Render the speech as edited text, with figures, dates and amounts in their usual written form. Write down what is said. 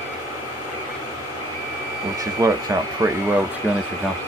Which has worked out pretty well, to be honest with you.